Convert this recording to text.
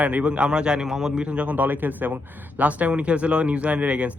এবং আমরা জানি মোহাম্মদ মিঠুন যখন দলে খেলছে এবং লাস্ট টাইম উনি খেলছিল নিউজিল্যান্ডের এগেনস্ট।